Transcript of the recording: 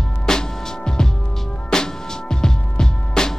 (no speech)